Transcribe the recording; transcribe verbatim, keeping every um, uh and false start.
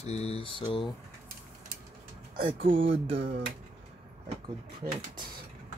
Is so I could uh, I could print.